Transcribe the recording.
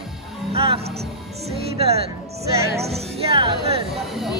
8, 7, 6, ja, 5.